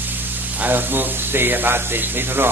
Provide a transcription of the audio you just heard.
I have more to say about this later on.